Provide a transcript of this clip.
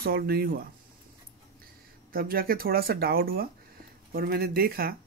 Solve नहीं हुआ। तब जाके थोड़ा सा डाउट हुआ और मैंने देखा।